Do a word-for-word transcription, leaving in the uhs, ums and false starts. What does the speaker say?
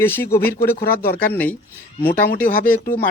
বেশি গভীর করে খোঁড়ার দরকার নেই, মোটামুটিভাবে একটু।